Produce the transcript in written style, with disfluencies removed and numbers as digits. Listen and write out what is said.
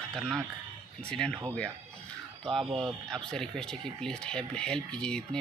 खतरनाक इंसिडेंट हो गया। तो आपसे रिक्वेस्ट है कि प्लीज़ हेल्प कीजिए जितने।